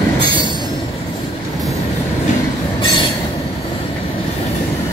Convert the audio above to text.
(no speech)